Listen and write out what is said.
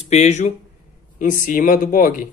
Despejo em cima do bogue.